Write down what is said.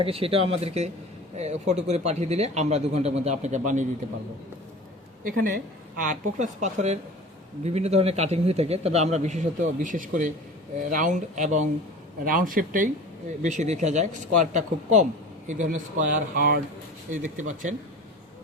সেটাও আমাদেরকে ফটো করে পাঠিয়ে দিলে আমরা 2 ঘন্টার মধ্যে আপনাকে বানিয়ে দিতে পারবো। এখানে আর পোখরাজ পাথরের বিভিন্ন ধরনের কাটিং হয়ে থাকে, তবে আমরা বিশেষ করে রাউন্ড এবং রাউন্ড শেপটাই বেশি দেখা যায়, স্কোয়ারটা খুব কম। এই ধরনের স্কোয়ার হার্ড এই দেখতে পাচ্ছেন।